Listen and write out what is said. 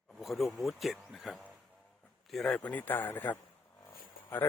อะโวคาโดบูธ7นะครับ ที่ไร่พนิตานะครับ ไร่